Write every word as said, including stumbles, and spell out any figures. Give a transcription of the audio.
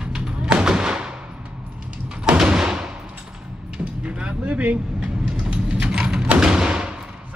You're not living.